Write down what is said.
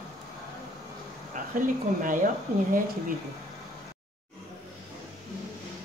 خليكم معايا نهاية الفيديو.